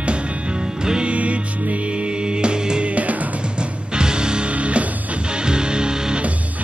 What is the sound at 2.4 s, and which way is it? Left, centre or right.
Music, right.